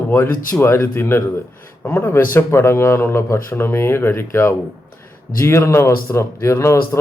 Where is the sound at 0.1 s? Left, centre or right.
Left.